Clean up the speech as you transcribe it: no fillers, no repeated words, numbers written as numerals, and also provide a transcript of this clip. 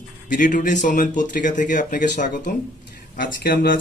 BD today's online পত্রিকা থেকে আপনাকে স্বাগতম। আজকে আমরা